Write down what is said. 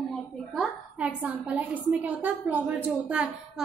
का एग्जाम्पल है। इसमें क्या होता है, फ्लावर जो होता है।